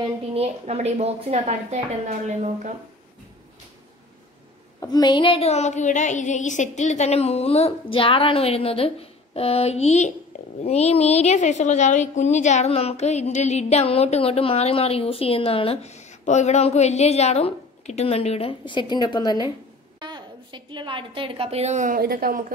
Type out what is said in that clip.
ഇനി നമ്മുടെ ഈ ബോക്സിനകത്ത് അടുത്തായിട്ട് എന്താണുള്ളത് നോക്കാം. അപ്പം മെയിനായിട്ട് നമുക്കിവിടെ ഈ സെറ്റിൽ തന്നെ 3 ജാറാണ് വരുന്നത്. ഈ മീഡിയം സൈസുള്ള ജാറും ഈ കുഞ്ഞു ജാറും നമുക്ക് ഇതിന്റെ ലിഡ് അങ്ങോട്ടും ഇങ്ങോട്ടും മാറി മാറി യൂസ് ചെയ്യുന്നതാണ്. അപ്പോൾ ഇവിടെ നമുക്ക് വലിയ ജാറും കിട്ടുന്നുണ്ട് ഇവിടെ സെറ്റിന്റെ ഒപ്പം തന്നെ. സെറ്റിലുള്ള അടുത്ത എടുക്കാം. അപ്പോൾ ഇതൊക്കെ നമുക്ക്.